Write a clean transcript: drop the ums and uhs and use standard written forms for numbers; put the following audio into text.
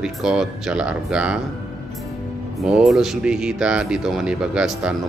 Ringkot jala arga, molo sude hita di tonga ni bagasta.